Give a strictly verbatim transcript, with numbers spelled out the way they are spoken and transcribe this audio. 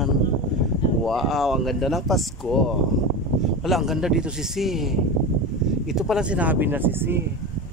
Wow, ang ganda ng Pasko. Wala, ang ganda dito, Sisi. Ito pala sinabi na, Sisi.